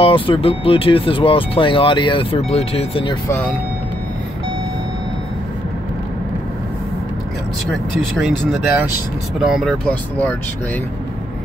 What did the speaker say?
Calls through Bluetooth as well as playing audio through Bluetooth in your phone. Got two screens in the dash, and speedometer plus the large screen.